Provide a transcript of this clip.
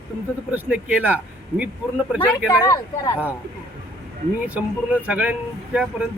तुमचा जो प्रश्न केला, मी पूर्ण प्रचार केला. नाही, कराल, कराल. हा, मी संपूर्ण सगळ्यांच्यापर्यंत.